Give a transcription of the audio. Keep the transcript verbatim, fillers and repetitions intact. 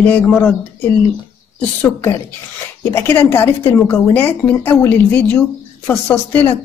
علاج مرض السكري. يبقى كده انت عرفت المكونات من أول الفيديو، فصصت لك.